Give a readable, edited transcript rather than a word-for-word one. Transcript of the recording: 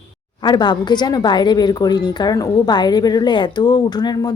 আর বাবুকে যেন বাইরে বের করিনি, কারণ ও বাইরে বেরোলে এত উঠোনের মধ্যে।